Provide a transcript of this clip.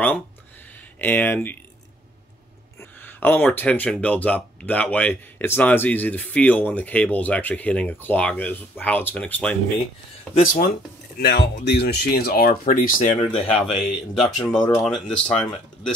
And a lot more tension builds up that way. It's not as easy to feel when the cable is actually hitting a clog, is how it's been explained to me. This one, now these machines are pretty standard. They have a induction motor on it, and this